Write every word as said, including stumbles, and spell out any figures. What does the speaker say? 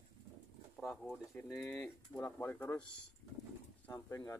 Perahu di sini bolak-balik terus sampai nggak.